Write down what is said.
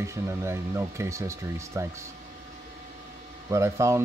And I no case histories, thanks. But I found